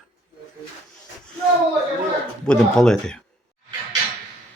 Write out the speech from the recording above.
Будемо палити.